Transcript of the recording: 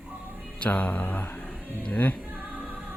자, 이제.